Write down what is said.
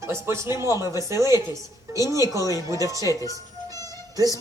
Ось почнемо ми веселитись, і ніколи й буде вчитись. Ти.